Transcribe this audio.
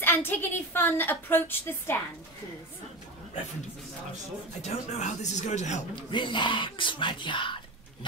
Antigone Funn approach the stand, please. Reverend, I don't know how this is going to help. Relax, Rudyard.